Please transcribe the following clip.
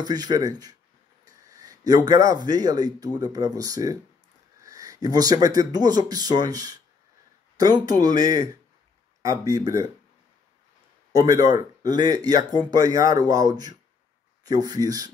Eu fiz diferente. Eu gravei a leitura para você e você vai ter duas opções. Tanto ler a Bíblia, ou melhor, ler e acompanhar o áudio que eu fiz.